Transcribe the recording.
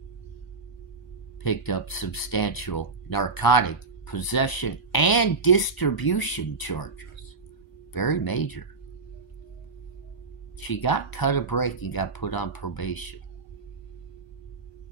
Picked up substantial narcotic possession and distribution charges. Very major. She got cut a break and got put on probation.